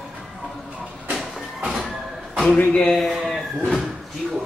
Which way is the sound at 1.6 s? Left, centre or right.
Centre.